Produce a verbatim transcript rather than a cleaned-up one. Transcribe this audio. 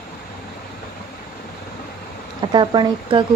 आता आपण एका.